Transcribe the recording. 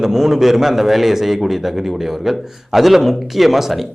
இந்த 3 பேருமே அந்த வேலையை செய்யக்கூடிய தகுதி உடையவர்கள். அதில் முக்கியமாக சனி.